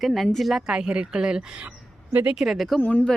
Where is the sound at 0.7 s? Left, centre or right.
Right.